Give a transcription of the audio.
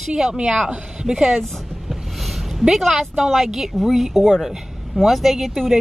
She helped me out because Big Lots don't like get reordered. Once they get through, they